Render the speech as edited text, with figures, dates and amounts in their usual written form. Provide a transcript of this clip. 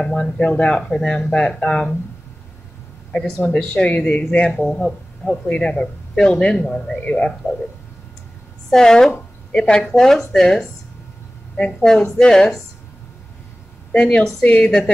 One filled out for them, but I just wanted to show you the example. Hopefully you'd have a filled in one that you uploaded. So if I close this and close this, then you'll see that